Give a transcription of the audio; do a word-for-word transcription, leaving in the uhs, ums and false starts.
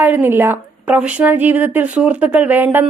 ായിരുന്നില്ല. Professional ജീവിതത്തിൽ സുഹൃത്തുക്കൾ വേണ്ടെന്ന്.